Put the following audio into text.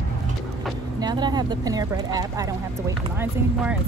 Now that I have the Panera Bread app, I don't have to wait in lines anymore.